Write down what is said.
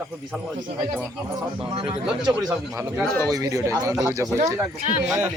খুব বিশাল বড় জিনিস ভাই, আমরা সব লজ্জা করি সব কিছু। ভালো ভিউজ পাবো ওই ভিডিওটায়, যা বলছে।